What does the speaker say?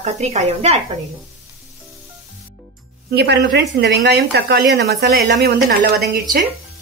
கத்திரிக்காயை வந்து ஆட் பண்ணிடலாம். இங்க பாருங்க ஃப்ரெண்ட்ஸ், இந்த வெங்காயம் தக்காளி அந்த மசாலா எல்லாமே வந்து நல்லா வதங்கிடுச்சு.